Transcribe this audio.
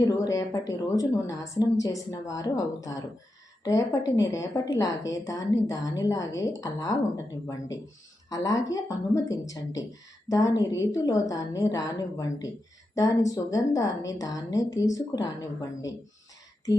మీరు రేపటి రోజును నాశనం చేసిన వారు అవుతారు. రేపటిని రేపటిలాగే, దాన్ని దానిలాగే అలా ఉండనివ్వండి. అలాగే అనుమతించండి. దాని రీతిలో దాన్ని రానివ్వండి. దాని సుగంధాన్ని దాన్నే తీసుకురానివ్వండి.